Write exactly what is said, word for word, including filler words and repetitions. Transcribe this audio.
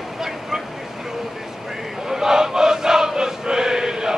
Like rugby's no disgrace. Hurrah for South Australia.